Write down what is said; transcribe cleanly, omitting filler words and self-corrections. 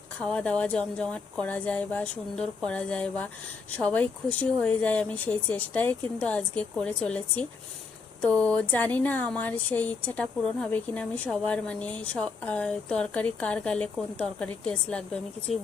খাওয়া দাওয়া জমজমাট করা যায় বা সুন্দর করা যায় বা সবাই খুশি হয়ে যায়, আমি সেই চেষ্টাই কিন্তু আজকে করে চলেছি। তো জানি না আমার সেই ইচ্ছাটা পূরণ হবে কিনা। আমি সবার মানে তরকারি কার গালে কোন তরকারির টেস্ট লাগবে আমি কিছুই।